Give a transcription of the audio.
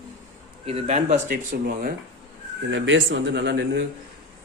இது pant pass type சொல்லுவாங்க. இந்த பேஸ் வந்து நல்லா நின்று.